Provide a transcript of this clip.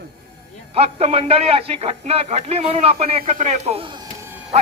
फक्त मंडळी, अशी घटना घडली म्हणून आपण एकत्र येतो.